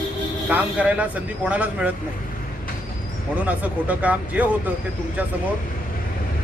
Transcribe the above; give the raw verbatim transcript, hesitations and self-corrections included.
काम करायला संधी कोणालाच मिळत नाही, म्हणून असं खोटं काम जे होतं ते तुमच्यासमोर.